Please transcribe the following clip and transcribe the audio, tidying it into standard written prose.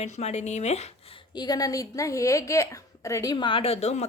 ಮಾಡಿ ನೀವೇ. ಈಗ ನಾನು ಇದನ್ನ ಹೇಗೆ ರೆಡಿ ಮಾಡೋದು.